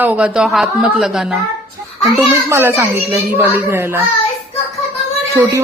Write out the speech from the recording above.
होगा तो हात मत लगाना. पण तुम्हीच मला सांगितलं ही वाली घ्यायला. इसका खत्म होने छोटी.